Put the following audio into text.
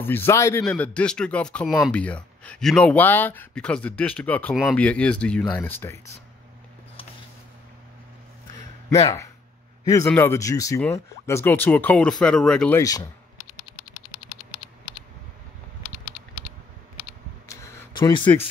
Residing in the District of Columbia. You know why? Because the District of Columbia is the United States. Now, here's another juicy one. Let's go to a Code of Federal Regulation. 26